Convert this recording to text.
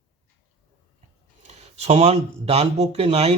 সমান ডান পক্ষে 9।